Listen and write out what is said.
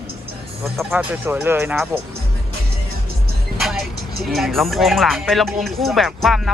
รถสภาพสวยๆเลยนะครับผม นี่ลำโพงหลังเป็นลำโพงคู่แบบคว่ำนะ